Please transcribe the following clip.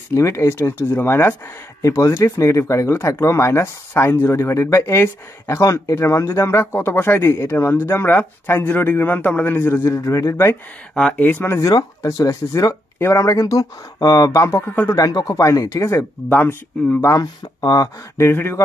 Limit h tends to zero minus, এই positive negative কাটে গেলো, থাকলো minus sine zero divided by h। এখন এটার মান যদি আমরা কত বসাই দিই? এটার মান যদি আমরা সাইন জিরো ডিগ্রির মান তো আমরা জানি zero, zero divided by h মানে জিরো, তাহলে চলে আসছে জিরো। এবার আমরা কিন্তু বাম পক্ষ ইকুয়াল টু ডান পক্ষ পাই নাই, ঠিক আছে? বাম ডেরিভেটিভ।